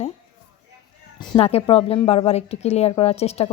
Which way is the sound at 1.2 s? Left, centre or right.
Left.